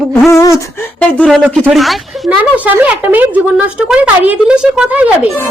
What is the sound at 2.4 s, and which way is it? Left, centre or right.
Speech, right.